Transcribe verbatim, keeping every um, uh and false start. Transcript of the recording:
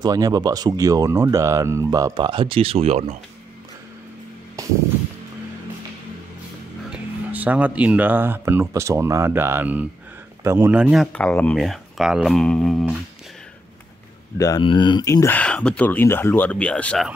Tuanya Bapak Sugiono dan Bapak Haji Suyono. Sangat indah, penuh pesona, dan bangunannya kalem ya, kalem dan indah, betul indah luar biasa.